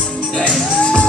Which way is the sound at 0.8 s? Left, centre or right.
Centre.